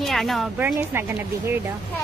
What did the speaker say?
Yeah, no, Bernie's not gonna be here though.